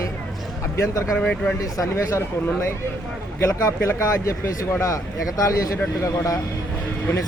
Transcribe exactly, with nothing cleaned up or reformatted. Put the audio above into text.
అభ్యంతరకరమైనటువంటి సన్నివేశాలు కొన్ని ఉన్నాయి. గిలక పిలక అని చెప్పేసి కూడా ఎగతాళి చేసేటట్టుగా కూడా కొన్ని.